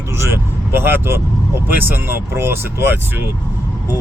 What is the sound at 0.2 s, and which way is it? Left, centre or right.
Speech, right.